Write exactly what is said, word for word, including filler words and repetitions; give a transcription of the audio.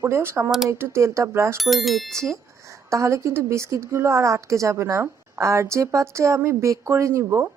উপরেও সামান্য একটু তেলটা ব্রাশ করে নিচ্ছি, তাহলে কিন্তু বিস্কিটগুলো আর আটকে যাবে না। আর যে পাত্রে আমি বেক করে নিব।